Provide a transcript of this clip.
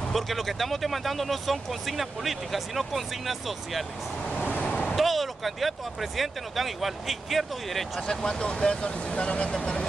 Porque lo que estamos demandando no son consignas políticas, sino consignas sociales. Todos los candidatos a presidente nos dan igual, izquierdos y derechos. ¿Hace cuánto ustedes solicitaron este permiso?